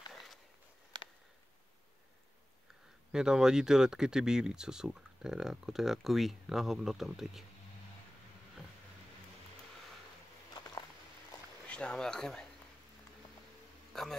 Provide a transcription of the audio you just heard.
Mě tam vadí ty ledky, ty bílý, co jsou. To je takový na hovno tam teď. Když dáme kameru.